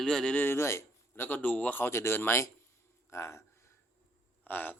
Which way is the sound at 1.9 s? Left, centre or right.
Left.